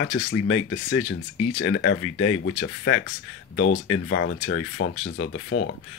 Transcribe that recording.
Consciously make decisions each and every day, which affects those involuntary functions of the form.